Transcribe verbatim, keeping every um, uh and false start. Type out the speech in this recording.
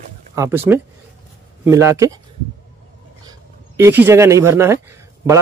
आप इसमें मिला के एक ही जगह नहीं भरना है, बड़ा।